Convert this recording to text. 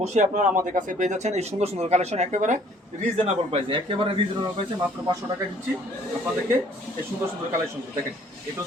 বসে আপনারা আমাদের কাছে পেয়ে যাচ্ছেন এই সুন্দর সুন্দর কালেকশন একেবারে রিজনেবল প্রাইসে, একেবারে রিজনেবল প্রাইসে মাত্র 500 টাকা দিচ্ছি আপনাদেরকে এই সুন্দর সুন্দর কালেকশন। দেখেন, এটা।